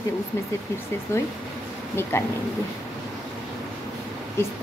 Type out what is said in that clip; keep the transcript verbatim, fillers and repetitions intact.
उसमें से फिर से सुई निकाल लेंगे इस।